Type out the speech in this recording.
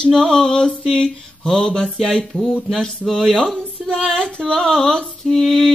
Obasjaj put naš svojom svetlosti.